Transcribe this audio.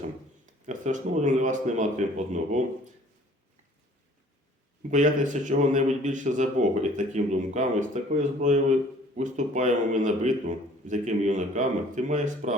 А страшного для вас нема, крім одного: боятися чого-небудь більше за Бога, і таким думками, з такою зброєю виступаємо ми на битву, з якими юнаками ти маєш справу.